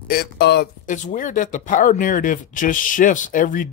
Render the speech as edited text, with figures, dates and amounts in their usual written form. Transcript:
It's weird that the power narrative just shifts every